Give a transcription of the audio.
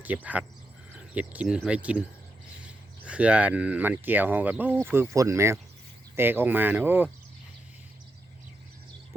เก็บผัก เฮ็ดกินไว้กิน เครือมันแก้วเฮาก็บ่ฝึกฝนแหม แตกออกมานะ โอ้